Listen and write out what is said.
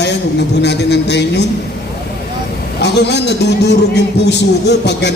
Huwag na po natin antayin yun. Ako nga, nadudurog yung puso ko pag.